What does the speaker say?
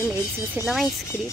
Vermelho. Se você não é inscrito,